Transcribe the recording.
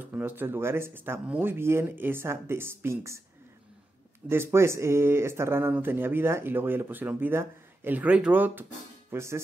Los primeros tres lugares. Está muy bien esa de Spinks. Después, esta rana no tenía vida y luego ya le pusieron vida. El Great Road, pues es.